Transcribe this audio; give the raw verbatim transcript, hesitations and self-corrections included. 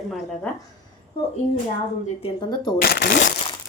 ಮಾಡಿದಾಗ. ಸೊ ಇನ್ನು ಯಾವ್ದು ಉಳ್ದೈತಿ ಅಂತಂದು ತೋರಿಸ್ತೀನಿ.